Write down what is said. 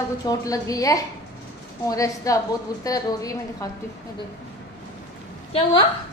को चोट लग गई है और रशिदा बहुत बुरी तरह रो रही है, मैं दिखाती हूँ। देखो क्या हुआ।